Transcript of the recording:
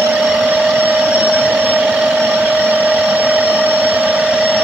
(no speech)